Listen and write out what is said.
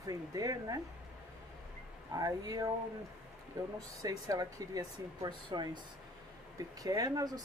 Vender, né? Aí eu não sei se ela queria assim porções pequenas ou